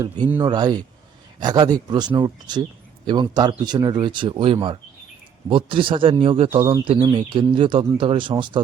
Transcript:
ভিন্ন রায়ে একাধিক প্রশ্ন উঠছে এবং তার পিছনে রয়েছে ওএমআর। 32,000 নিয়োগের তদন্তে নেমে কেন্দ্রীয় তদন্তকারী সংস্থা।